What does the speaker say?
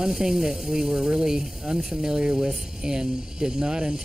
One thing that we were really unfamiliar with and did not